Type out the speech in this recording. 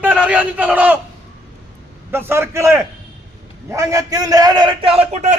അറിയാഞ്ഞിട്ടല്ലോ circle. ഞങ്ങൾക്ക് ഇതിന്റെ ഏഴിരട്ടി ആളെ കൂട്ടാൻ.